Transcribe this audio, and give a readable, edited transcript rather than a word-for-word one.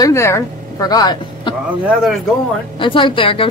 There. Forgot. Well, now there's going. It's out there. Go.